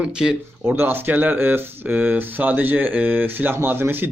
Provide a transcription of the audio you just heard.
Ki orada askerler sadece silah malzemesi.